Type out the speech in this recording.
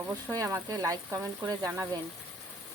অবশ্যই আমাকে like comment করে জানাবেন।